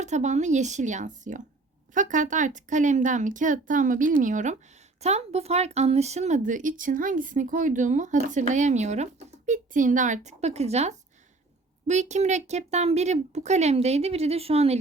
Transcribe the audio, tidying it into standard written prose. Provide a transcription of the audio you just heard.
Tabanlı yeşil yansıyor. Fakat artık kalemden mi kağıttan mı bilmiyorum. Tam bu fark anlaşılmadığı için hangisini koyduğumu hatırlayamıyorum. Bittiğinde artık bakacağız. Bu iki mürekkepten biri bu kalemdeydi, biri de şu an